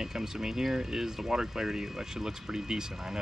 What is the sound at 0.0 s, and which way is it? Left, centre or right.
Speech, centre.